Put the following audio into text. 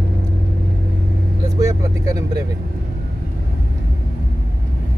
Les voy a platicar en breve.